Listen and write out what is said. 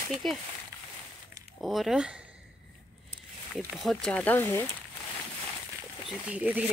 ठीक है। और ये बहुत ज़्यादा है, मुझे धीरे धीरे।